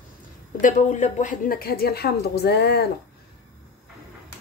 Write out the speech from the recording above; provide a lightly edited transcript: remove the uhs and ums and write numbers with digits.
ودابا ولا بواحد النكهة ديال الحامض غزاله.